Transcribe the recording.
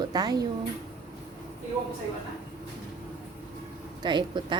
Tayo. Iwan ko sa'yo, anak. Kain po tayo.